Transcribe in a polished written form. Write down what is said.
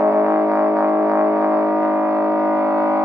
(no speech)